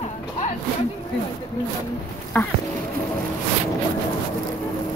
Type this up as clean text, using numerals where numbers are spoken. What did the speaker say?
Ah.